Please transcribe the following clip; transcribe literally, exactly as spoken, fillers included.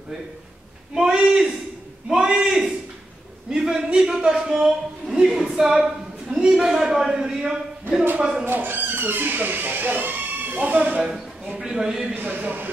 Moïse! Moïse! Mi veut ni détachement, ni coup de sable, ni même un baril de rire, ni d'empoisonnement, si possible comme ça. Voilà. Enfin bref, mon plaidoyer vise à dire que